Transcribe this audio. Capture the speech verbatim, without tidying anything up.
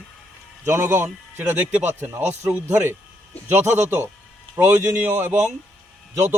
জনগণ সেটা দেখতে পাচ্ছেন না। অস্ত্র উদ্ধারে যথাযথ প্রয়োজনীয় এবং যত।